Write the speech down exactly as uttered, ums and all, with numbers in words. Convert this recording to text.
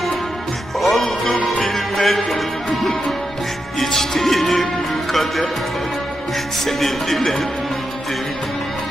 Oldum bilmeden, içtiğim kadehten seni dilendim.